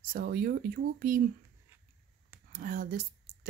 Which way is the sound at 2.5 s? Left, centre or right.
Right.